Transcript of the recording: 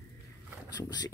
Langsung bersih.